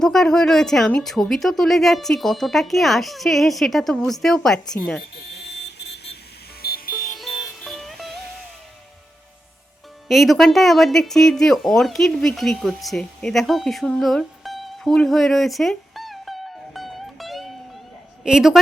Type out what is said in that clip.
অন্ধকার হয়ে রয়েছে। আমি ছবি তো তুলে যাচ্ছি, কতটা কি আসছে সেটা তো বুঝতেও পারছি না। এই দোকানটায় আবার দেখছি যে অর্কিড বিক্রি করছে। এই দেখো কি সুন্দর ফুল হয়ে রয়েছে। এই দোকান।